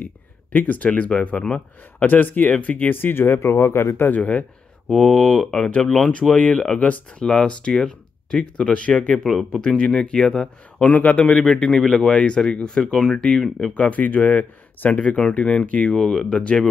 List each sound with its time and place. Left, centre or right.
0.0 s speech: left
2.0 s speech: left
4.2 s speech: left
4.8 s speech: centre
5.1 s a man's voice: centre
9.2 s speech: centre
9.6 s a man's voice: centre
10.8 s a man's voice: left
13.7 s speech: left